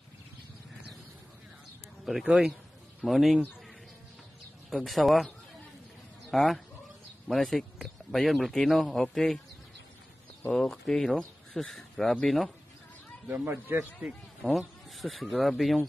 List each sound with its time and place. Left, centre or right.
2.0 s speech: centre
4.8 s speech: centre
6.3 s speech: centre
10.5 s speech: centre
13.5 s speech: right
14.4 s speech: centre